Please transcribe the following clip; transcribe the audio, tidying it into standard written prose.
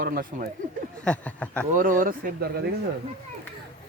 করোনার সময় ওর সেফ দরকার, দেখেছো?